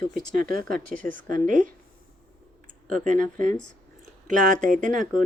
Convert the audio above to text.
చూపించినట్టుగా కట్ చేసేసుకోండి. ఓకేనా ఫ్రెండ్స్? క్లాత్ అయితే నాకు.